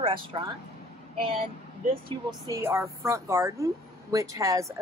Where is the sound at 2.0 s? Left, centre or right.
Centre.